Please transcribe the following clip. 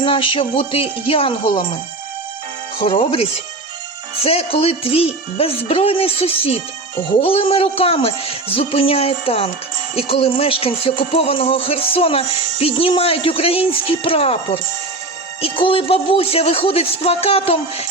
Нащо бути янголами? Хоробрість – це коли твій беззбройний сусід голими руками зупиняє танк, і коли мешканці окупованого Херсона піднімають український прапор, і коли бабуся виходить з плакатом.